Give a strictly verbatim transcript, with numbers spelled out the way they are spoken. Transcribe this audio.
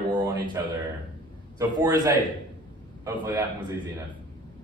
War on each other. So four is A. Hopefully that one was easy enough.